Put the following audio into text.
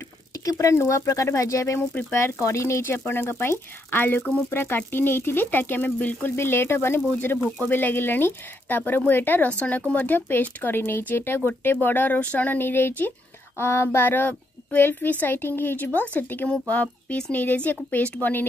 ଟିକେ ପୁରା ନୂଆ ପ୍ରକାର ଭାଜିବା ପାଇଁ ମୁଁ ପ୍ରିପେୟାର କରି ନେଇଛି ଆପଣଙ୍କ ପାଇଁ। ଆଳୁକୁ ମୁଁ ପୁରା କାଟି ନେଇଥିଲି, ତାକି ଆମେ ବିଲକୁଲ ବି ଲେଟ୍ ହେବନି। ବହୁତ ଜୋରେ ଭୋକ ବି ଲାଗିଲାଣି। ତାପରେ ମୁଁ ଏଇଟା ରସୁଣକୁ ମଧ୍ୟ ପେଷ୍ଟ କରି ନେଇଛି। ଏଇଟା ଗୋଟେ ବଡ଼ ରସୁଣ ନେଇଯାଇଛି, 12 piece I think ହେଇଯିବ, ସେତିକି ମୁଁ ପିସ୍ ନେଇଯାଇଛି। ୟାକୁ ପେଷ୍ଟ ବନେଇ।